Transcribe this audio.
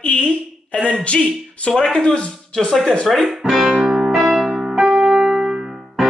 E, and then G. So what I can do is just like this, ready?